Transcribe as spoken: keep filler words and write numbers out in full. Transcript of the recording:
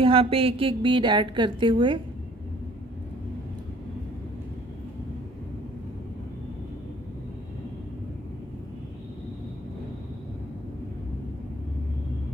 यहाँ पे एक एक बीड ऐड करते हुए।